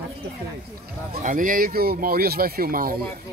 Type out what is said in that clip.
A linha aí que o Maurício vai filmar aí.